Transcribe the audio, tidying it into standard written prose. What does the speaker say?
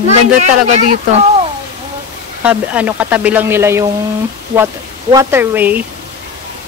Ang ganda talaga dito. Katabi lang nila yung waterway.